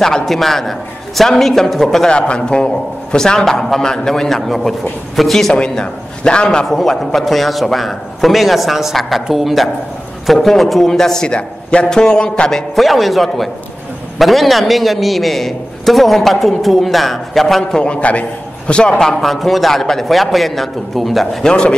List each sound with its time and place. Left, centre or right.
0.0 s a man's voice: centre
2.0 s a man's voice: centre
5.5 s a man's voice: centre
12.4 s a man's voice: centre
17.6 s a man's voice: centre
21.5 s a man's voice: centre